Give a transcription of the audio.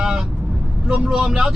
รวมๆแล้ว